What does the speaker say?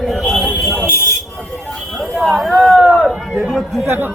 যেগুলো 2 টাকা।